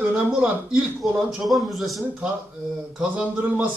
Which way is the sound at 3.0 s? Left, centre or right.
Right.